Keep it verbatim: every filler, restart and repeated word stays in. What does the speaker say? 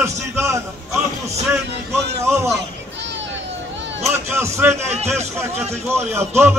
Današnji dan, avgust sedmi, godina ova, laka, srednja i teška kategorija. Dobro.